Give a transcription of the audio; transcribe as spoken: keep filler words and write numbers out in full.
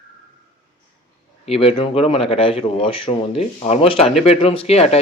ఈ బెడ్రూమ్ కూడా మనకు అటాచ్డ్ వాష్రూమ్ ఉంది. ఆల్మోస్ట్ అన్ని బెడ్రూమ్స్కి అటాచ్.